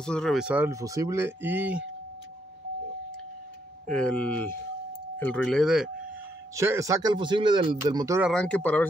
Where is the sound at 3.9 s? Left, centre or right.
Centre.